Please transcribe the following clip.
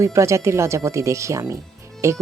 দুই প্রজাতির লজ্জাবতী দেখি আমি।